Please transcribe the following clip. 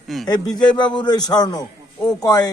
এই বিজয় বাবুর ওই স্বর্ণ ও কয়।